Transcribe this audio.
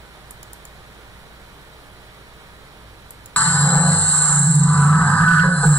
(no speech)